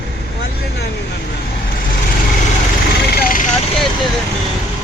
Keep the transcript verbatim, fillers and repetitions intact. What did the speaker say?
మళ్ళీ నాని నన్ను.